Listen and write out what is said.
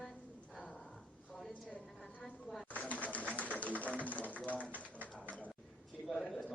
าน ขอเรียนเชิญนะคะท่านวัน ท่านครับนะสวัสดีท่านรองผู้ว่าประธานนะครับคิดว่าถ้าเกิด